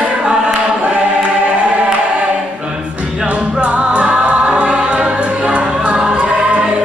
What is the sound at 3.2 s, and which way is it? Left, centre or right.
Music, right.